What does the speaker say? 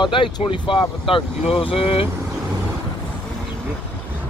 Day, 25 or 30, you know what I'm saying?